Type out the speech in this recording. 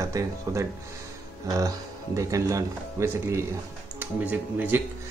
चाहते हैं, so that they can learn basically music.